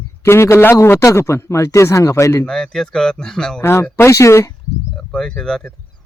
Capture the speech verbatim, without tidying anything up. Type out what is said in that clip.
Chemical लागू होतं का पण मला ते सांगा पहिले. नाही, तेच कळत नाही ना. हा, पैसे? पैसे जाते.